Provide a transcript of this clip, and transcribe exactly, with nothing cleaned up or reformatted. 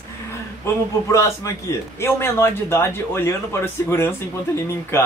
Vamos pro próximo aqui. Eu, menor de idade, olhando para o segurança enquanto ele me encara.